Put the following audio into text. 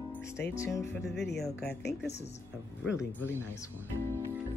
Stay tuned for the video, 'cause I think this is a really, really nice one.